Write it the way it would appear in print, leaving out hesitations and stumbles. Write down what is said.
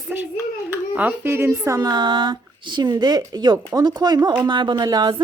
Aferin sana. Şimdi yok, onu koyma, onlar bana lazım.